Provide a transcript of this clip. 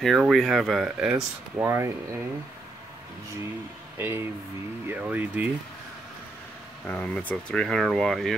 Here we have a SYAGAV LED. It's a 300 watt unit.